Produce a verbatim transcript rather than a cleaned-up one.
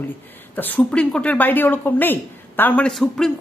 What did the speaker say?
তা সুপ্রিম কোর্টের বাইরে ওরকম নেই। তার মানে সুপ্রিম।